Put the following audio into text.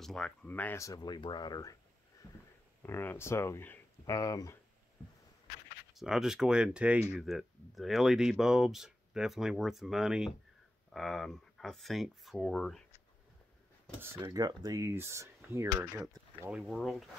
Is like massively brighter. All right, so I'll just go ahead and tell you that the LED bulbs definitely worth the money. I think for, let's see, I got these here. I got the Wally World.